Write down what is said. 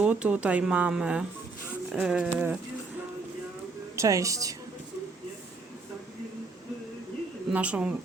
Tutaj mamy część naszą.